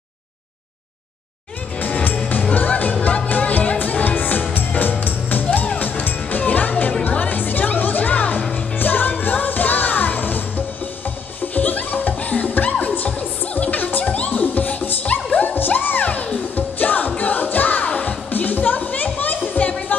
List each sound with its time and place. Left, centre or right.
2.5 s music: left
8.7 s music: left
11.5 s music: left
17.8 s music: left
18.3 s music: left